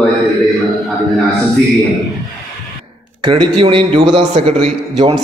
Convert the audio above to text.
തീരട്ടെ എന്ന് ആദ്യം ഞാൻ ആശംസിക്കുകയാണ്. ക്രെഡിറ്റ് യൂണിയൻ രൂപതാ സെക്രട്ടറി ജോൺസൺ.